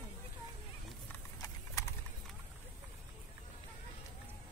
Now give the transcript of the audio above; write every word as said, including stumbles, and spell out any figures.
(no speech)